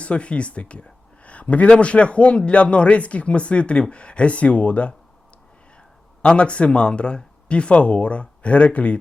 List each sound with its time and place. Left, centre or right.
0.0 s speech: left
6.2 s speech: left